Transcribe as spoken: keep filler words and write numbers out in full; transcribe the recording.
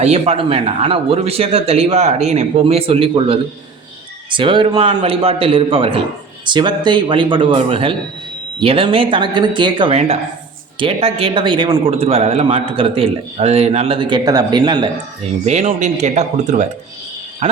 ஐயப்பாடும் வேண்டாம். ஆனால் ஒரு விஷயத்தை தெளிவாக அடியேன் எப்போவுமே சொல்லிக் கொள்வது, சிவபெருமான் வழிபாட்டில் இருப்பவர்கள், சிவத்தை வழிபடுபவர்கள் எதுவுமே தனக்குன்னு கேட்க வேண்டாம். கேட்டால் கேட்டதை இறைவன் கொடுத்துருவார், அதெல்லாம் மாற்றுக்கிறதே இல்லை. அது நல்லது கெட்டது அப்படின்லாம் இல்லை, வேணும் அப்படின்னு கேட்டால் கொடுத்துருவார்.